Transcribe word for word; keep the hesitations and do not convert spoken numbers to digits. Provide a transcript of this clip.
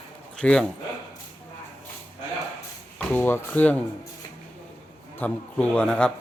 เครื่อง ครัวเครื่อง ทำครัวนะครับ